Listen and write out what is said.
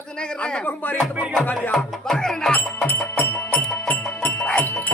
அந்த பக்கம் பாரு, இந்த பக்கம் பார்க்காதியா? பாக்குறேன்டா.